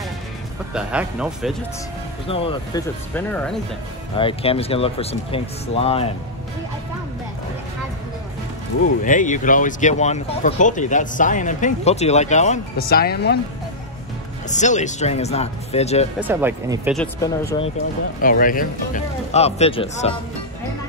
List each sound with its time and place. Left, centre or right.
0.7 s speech: centre
2.2 s speech: centre
4.2 s speech: centre
8.8 s speech: centre
14.5 s speech: centre
16.2 s speech: centre
18.2 s speech: centre